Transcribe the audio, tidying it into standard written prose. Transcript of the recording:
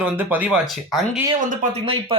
வந்து பதிவாச்சு. அங்கேயே வந்து பாத்தீங்கன்னா இப்ப